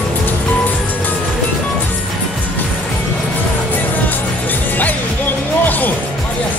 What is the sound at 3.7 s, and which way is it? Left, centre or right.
Music, left.